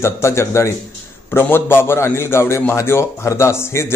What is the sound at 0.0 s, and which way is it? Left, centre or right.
A man's voice, left.